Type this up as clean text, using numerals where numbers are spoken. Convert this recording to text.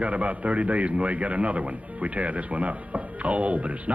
Got about 30 days and we get another one if we tear this one up. Oh, but it's not.